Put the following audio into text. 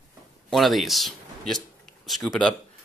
One of these. Just scoop it up.